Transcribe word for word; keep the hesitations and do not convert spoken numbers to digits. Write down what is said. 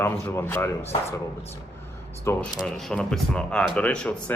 Там вже в Онтаріо все це робиться. З того, що, що написано. А, до речі, оце.